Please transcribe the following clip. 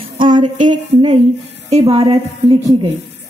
और एक नई इबारत लिखी गई।